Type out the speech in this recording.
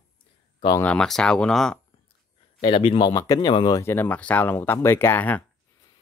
Còn mặt sau của nó, đây là pin một mặt kính nha mọi người, cho nên mặt sau là một tấm BK ha.